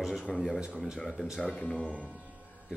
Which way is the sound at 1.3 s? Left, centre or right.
Centre.